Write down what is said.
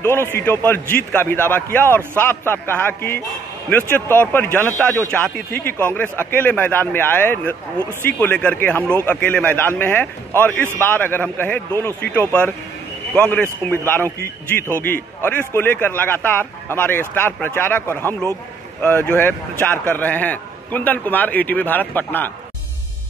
दोनों सीटों पर जीत का भी दावा किया और साफ साफ कहा कि निश्चित तौर पर जनता जो चाहती थी कि कांग्रेस अकेले मैदान में आए, वो उसी को लेकर के हम लोग अकेले मैदान में हैं और इस बार अगर हम कहें दोनों सीटों पर कांग्रेस उम्मीदवारों की जीत होगी और इसको लेकर लगातार हमारे स्टार प्रचारक और हम लोग जो है प्रचार कर रहे हैं। Kundan Kumar, ETV Bharat, Patna.